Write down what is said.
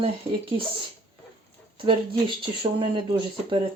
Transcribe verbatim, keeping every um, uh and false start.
Якісь твердіші, що вони не дуже сі перед.